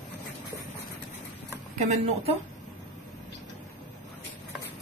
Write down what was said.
كمان نقطة.